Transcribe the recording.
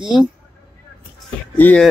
Y